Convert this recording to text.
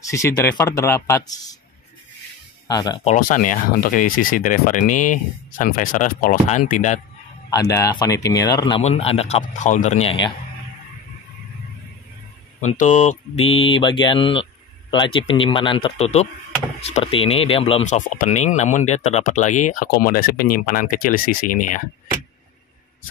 Sisi driver terdapat polosan ya. Untuk di sisi driver ini sun visor polosan, tidak ada vanity mirror, namun ada cup holdernya ya. Untuk di bagian laci penyimpanan tertutup seperti ini, dia belum soft opening, namun dia terdapat lagi akomodasi penyimpanan kecil di sisi ini ya.